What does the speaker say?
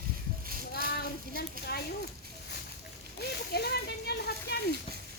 Mga original po tayo. Eh, pakialaman ganyan lahat yan.